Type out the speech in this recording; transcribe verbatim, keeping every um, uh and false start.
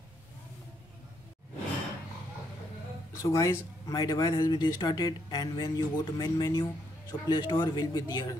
So guys, my device has been restarted, and when you go to main menu, so Play Store will be there.